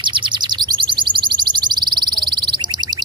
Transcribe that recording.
(no speech)